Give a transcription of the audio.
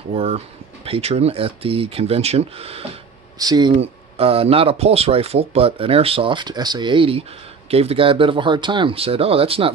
or patron at the convention, seeing not a pulse rifle, but an airsoft SA80, gave the guy a bit of a hard time. Said, oh, that's not